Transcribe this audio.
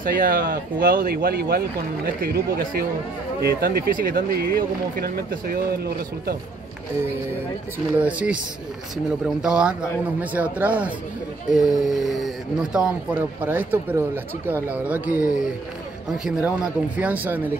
Se haya jugado de igual a igual con este grupo que ha sido tan difícil y tan dividido como finalmente se dio en los resultados. Si me lo decís, si me lo preguntabas unos meses atrás, no estaban para esto, pero las chicas la verdad que han generado una confianza en el